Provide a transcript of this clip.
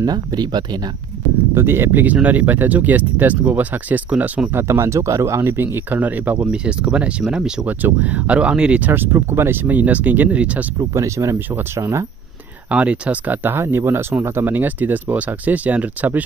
Re·bataina. Da·ode application-ona re·bataijok, ia status-koba success-ko na·song nikna gita man·jok, aro angni bank account-ona re·bagipa message-koba na·simangna mesokatjok. Aro angni recharge proof-koba na·simang nina sikenggen, recharge proof-koba na·simangna mesokatsrangna. Anga recharge ka·ataha, nibo na·song nikna gita man·enga, status-ba success, ian 400.